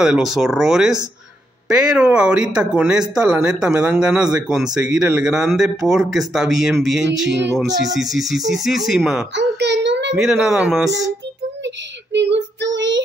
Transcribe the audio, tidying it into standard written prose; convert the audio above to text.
De los horrores. Pero ahorita con esta, la neta, me dan ganas de conseguir el grande porque está bien, bien chingón. Sí, sí, sí, sí, sí, sí, sí, ma. Aunque no me Miren nada más. Me gustó.